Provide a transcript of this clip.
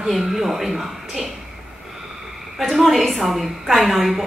ပြန်ပြီးတော့အဲ့မှာထည့်အဲ့ကျမလည်းအဲ့စာအုပ်လေးကင်လာပြီပေါ့။